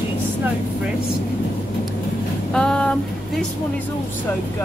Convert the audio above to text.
Snowfrisk. This one is also